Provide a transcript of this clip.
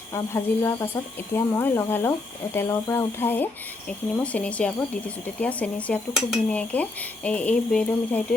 ভাজি লোৱাৰ পাছত এতিয়া মই লগালগ তেলৰ পৰা উঠাই এইখিনি মই চেনি চিৰাপত দি দিছোঁ। তেতিয়া চেনি চিৰাপটো খুব ধুনীয়াকৈ এই ব্ৰেডৰ মিঠাইটোৱে।